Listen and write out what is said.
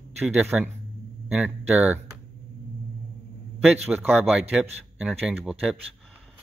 Two different bits with carbide tips, interchangeable tips.